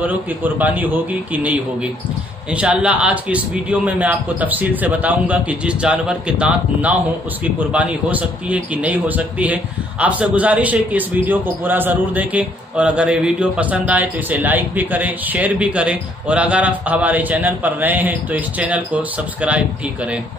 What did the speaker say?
की कुर्बानी होगी कि नहीं होगी। इंशाअल्लाह आज की इस वीडियो में मैं आपको तफसील से बताऊंगा कि जिस जानवर के दांत ना हो उसकी कुर्बानी हो सकती है कि नहीं हो सकती है। आपसे गुजारिश है कि इस वीडियो को पूरा ज़रूर देखें और अगर ये वीडियो पसंद आए तो इसे लाइक भी करें, शेयर भी करें और अगर आप हमारे चैनल पर नए हैं तो इस चैनल को सब्सक्राइब भी करें।